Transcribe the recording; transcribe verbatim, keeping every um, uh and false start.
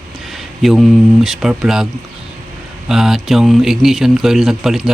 Yung spark plug at yung ignition coil, nagpalit na.